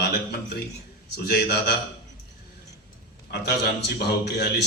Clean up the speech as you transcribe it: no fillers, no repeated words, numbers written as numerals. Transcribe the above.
पालकमंत्री सुजय दादा, आताच आमची भावकी आली.